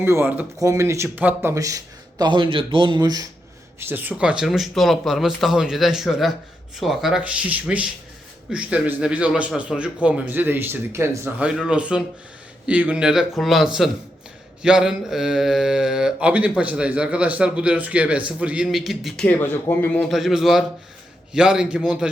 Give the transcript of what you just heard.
Vardı. Kombinin içi patlamış. Daha önce donmuş. İşte su kaçırmış. Dolaplarımız daha önceden şöyle su akarak şişmiş. Müşterimizin de bize ulaşması sonucu kombimizi değiştirdik. Kendisine hayırlı olsun. İyi günlerde kullansın. Yarın Abidinpaşa'dayız arkadaşlar. Bu GB 022 dikey baca kombi montajımız var. Yarınki montaj.